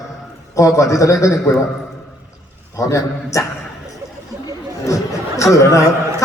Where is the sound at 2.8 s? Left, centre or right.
Left.